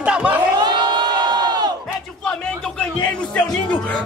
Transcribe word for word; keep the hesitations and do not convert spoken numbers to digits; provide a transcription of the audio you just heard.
Tá marreta. É de Flamengo, eu ganhei no seu ninho.